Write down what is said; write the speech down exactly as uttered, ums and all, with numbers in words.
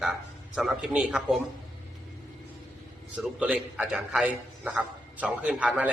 สำหรับคลิปนี้ครับผม สรุปตัวเลขอาจารย์ไข่นะครับสองคืนผ่านมาแล้ว